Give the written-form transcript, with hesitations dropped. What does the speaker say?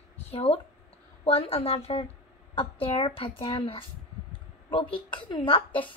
Showed one another of their pajamas. Robi could not.